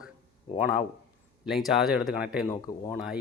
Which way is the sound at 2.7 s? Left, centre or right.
Left.